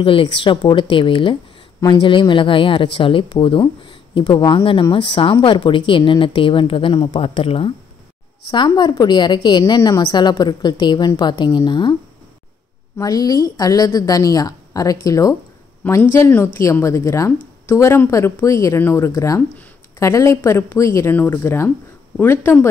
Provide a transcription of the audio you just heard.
Extra போட தேவையில்லை. மஞ்சளையும் மிளகாயும் அரைச்சாலே போதும். இப்போ வாங்க நம்ம சாம்பார் பொடிக்கு என்னென்ன தேவைன்றதை நம்ம பார்த்துடலாம். சாம்பார் பொடி அரைக்க என்னென்ன மசாலா பொருட்கள் தேவைன்னு பார்த்தீங்கன்னா, மல்லி அல்லது தனியா 1/2 கிலோ, மஞ்சள் 150 கிராம், துவரம் பருப்பு 200 கிராம், கடலைப்பருப்பு 200 கிராம், உளுத்தம்.